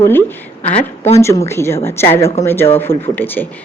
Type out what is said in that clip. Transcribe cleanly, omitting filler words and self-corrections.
কলি আর পঞ্চমুখী জবা, 4 রকমের জবা ফুল ফুটেছে।